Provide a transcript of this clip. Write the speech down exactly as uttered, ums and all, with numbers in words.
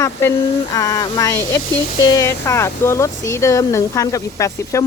เป็นอ่าใหม่ S T K ค่ะ ตัวรถสีเดิม พัน กับอีก แปดสิบ ชั่วโมง